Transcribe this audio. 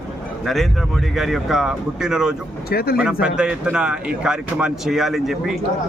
నరేంద్ర మోడీ గారి యొక్క పుట్టినరోజు మనం పెద్ద ఎత్తున ఈ కార్యక్రమాన్ని చేయాలని చెప్పి.